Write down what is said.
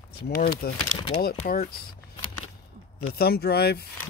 Some more of the wallet parts. The thumb drive.